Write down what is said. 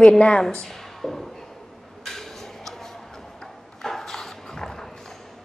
Vietnam.